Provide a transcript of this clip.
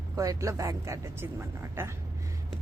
కువైట్లో bank card వచ్చింది అన్నమాట.